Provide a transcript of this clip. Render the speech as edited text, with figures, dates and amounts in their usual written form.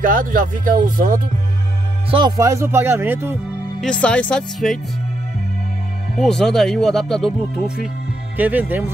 Já fica usando, só faz o pagamento e sai satisfeito usando aí o adaptador Bluetooth que vendemos.